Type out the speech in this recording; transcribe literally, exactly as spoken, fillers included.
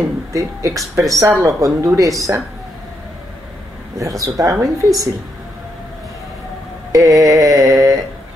Expresarlo con dureza, les resultaba muy difícil. Eh,